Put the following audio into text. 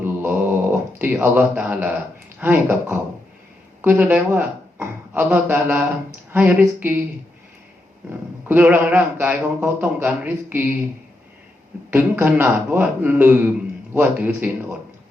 ลอฮ์ที่อัลลอฮ์ตาลาให้กับเขา คือแสดงว่า อัลลอฮ์ตาลาให้ริสกี คือร่างกายของเขาต้องการริสกี ถึงขนาดว่าลืมว่าถือศีลอด